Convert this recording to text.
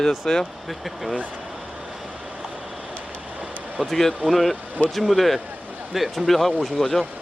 되셨어요? 네. 어떻게 오늘 멋진 무대 네. 준비하고 오신 거죠?